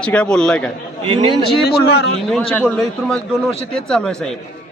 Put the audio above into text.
काय बोललाय काय? युनियनशी बोललोय की, युनियनशी बोललोय. इथून माझं 2 वर्ष तेच चालू आहे साहेब.